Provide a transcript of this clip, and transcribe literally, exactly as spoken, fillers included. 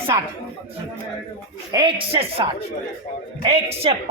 साठ, एकशे साठ, एकशे.